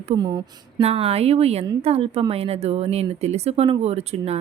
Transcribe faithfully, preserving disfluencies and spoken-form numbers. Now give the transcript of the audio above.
తెలుపుము. నా ఆయువు ఎంత అల్పమైనదో నేను తెలుసుకొనగోరుచున్నాను.